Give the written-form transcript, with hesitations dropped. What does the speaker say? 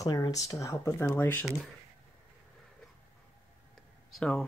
Clearance to help with ventilation. So